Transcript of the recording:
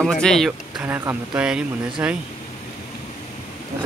अब चाहिँ यो खानाको हाम्रो तयारी पनि हुँदैछ है।